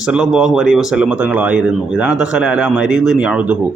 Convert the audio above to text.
സല്ലല്ലാഹു അലൈഹി വസല്ലമ തങ്ങളായിരുന്നു. ഇദാ ദഖല അലാ മരീദിൻ യഉദുഹു.